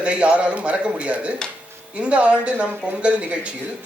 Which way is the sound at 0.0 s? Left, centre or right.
Right.